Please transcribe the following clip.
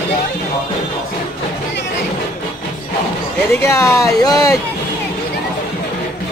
এদিকে আয়, ওই।